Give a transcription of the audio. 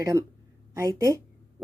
అయితే.